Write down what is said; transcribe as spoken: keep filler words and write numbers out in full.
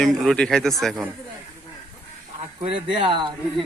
রুটি খাইতেছে এখন। করে দেয়া।